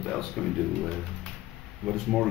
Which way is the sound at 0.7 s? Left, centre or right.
Left.